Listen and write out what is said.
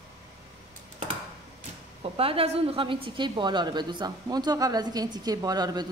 خب بعد از اون می‌خوام این تیکه بالا رو بدوزم. منتها قبل از اینکه این تیکه بالا رو.